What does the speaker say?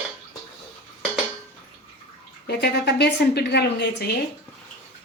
याच्यात आता बेसन पीठ घालून घ्यायचं हे.